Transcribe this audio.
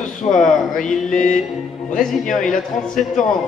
Ce soir, il est brésilien, il a 37 ans.